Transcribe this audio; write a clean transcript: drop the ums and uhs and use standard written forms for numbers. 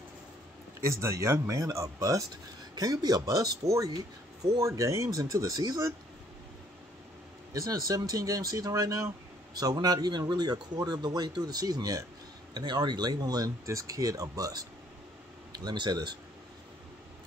Is the young man a bust? Can you be a bust four games into the season? Isn't it a 17-game season right now? So we're not even really a quarter of the way through the season yet. And they already labeling this kid a bust. Let me say this.